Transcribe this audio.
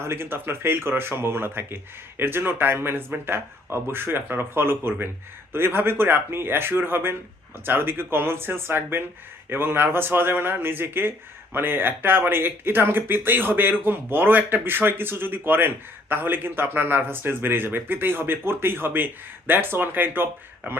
তাহলে কিন্তু আপনার ফেল করার সম্ভাবনা থাকে। এর জন্য টাইম ম্যানেজমেন্টটা অবশ্যই আপনারা ফলো করবেন। তো এভাবে করে আপনি অ্যাসিওর হবেন, চারিদিকে কমন সেন্স রাখবেন এবং নার্ভাস হওয়া যাবে না। নিজেকে মানে একটা মানে এটা আমাকে পেতেই হবে এরকম বড় একটা বিষয় কিছু যদি করেন, তাহলে কিন্তু আপনার নার্ভাসনেস বেড়ে যাবে। পেতেই হবে, করতেই হবে, that's one kind of.